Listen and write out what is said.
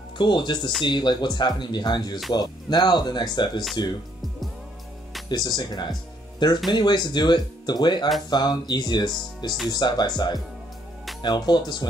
Cool just to see like what's happening behind you as well. Now the next step is to synchronize. There's many ways to do it. The way I found easiest is to do side by side. And I'll pull up this window.